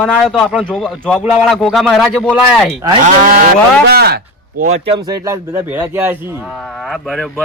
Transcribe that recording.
આવ્યો તો આપણો જોબુલા વાળા ગોગા મહારાજે બોલાયા હી. હા, પોચમ છે એટલા બધા ભેળા થયા છે. હા, બરોબર.